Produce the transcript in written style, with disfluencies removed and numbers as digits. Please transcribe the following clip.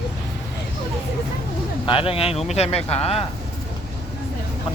ขายได้ไงหนูไม่ใช่แม่ค้า